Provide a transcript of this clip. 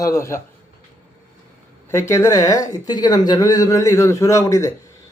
ದೋಷ. ಏಕೆಂದರೆ ಇತ್ತೀಚೆಗೆ ನಮ್ಮ ಜರ್ನಲಿಸಮ್ನಲ್ಲಿ ಇದೊಂದು ಶುರು ಆಗ್ಬಿಟ್ಟಿದೆ.